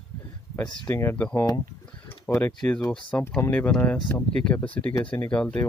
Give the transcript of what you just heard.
by sitting at the home. और एक चीज़, वो सम्प हमने बनाया, सम्प की कैपेसिटी कैसे निकालते हैं।